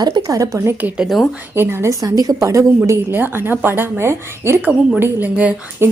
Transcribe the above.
அரபிக்கார பொண்ணு கேட்டதும் என்னால் சந்தேகப்படவும் முடியல, ஆனால் படாமல் இருக்கவும் முடியலைங்க.